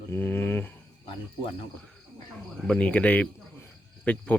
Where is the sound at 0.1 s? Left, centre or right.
Left.